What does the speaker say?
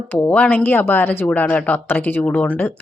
പോവാണെങ്കിൽ അപാര ചൂടാണ് കേട്ടോ, അത്രയ്ക്ക് ചൂടുകൊണ്ട്.